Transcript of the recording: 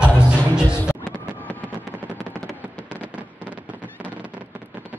I was doing just.